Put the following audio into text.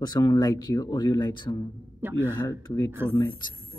For someone like you or you like someone. No. You have to wait for match.